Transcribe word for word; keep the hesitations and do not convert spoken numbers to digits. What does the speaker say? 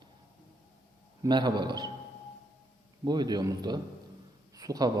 Merhabalar. Bu videomuzda su kabağı.